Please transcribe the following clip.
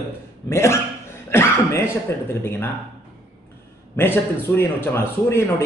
மேஷத்தை எடுத்துக்கிட்டீங்கன்னா மேஷத்தில் சூரியன் உச்சமாக, சூரியனுடைய